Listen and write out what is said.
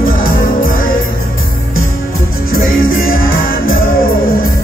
My wife. It's crazy, I know.